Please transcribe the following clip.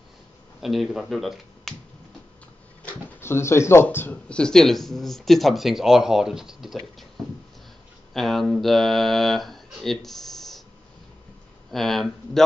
And you can try to do that. So it's not, so still, these type of things are hard to detect. And it's the